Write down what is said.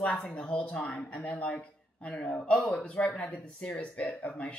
Laughing the whole time. And then, like, I don't know. Oh, it was right when I did the serious bit of my